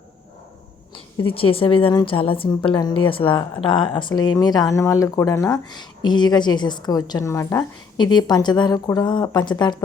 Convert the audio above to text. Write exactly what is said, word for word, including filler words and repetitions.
ఇది చేసే విధానం చాలా సింపుల్ అండి. అసలు రా అసలు ఏమీ రాని వాళ్ళు కూడా ఈజీగా చేసేసుకోవచ్చు అనమాట. ఇది పంచదార కూడా పంచదారతో.